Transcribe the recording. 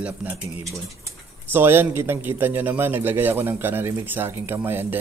Nating ibon. So ayan, kitang-kita nyo naman, naglagay ako ng Canary Mix sa aking kamay and then